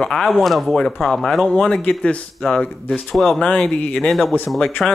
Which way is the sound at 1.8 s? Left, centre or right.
Left.